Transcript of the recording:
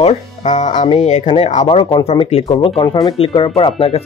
আমি এখানে আবারও কনফার্মে ক্লিক করব। কনফার্মে ক্লিক করার পর আপনার কাছে